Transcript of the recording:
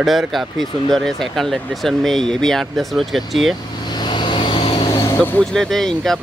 अडर काफ़ी सुंदर है, सेकंड लैक्टेशन में ये भी 8-10 रोज कच्ची है। तो पूछ लेते हैं इनका।